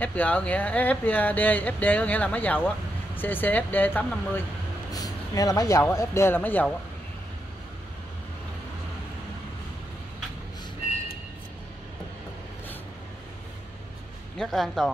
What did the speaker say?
FG nghĩa FD, FD có nghĩa là máy dầu á, CCFD 850 nghĩa là máy dầu á, FD là máy dầu á. Rất an toàn.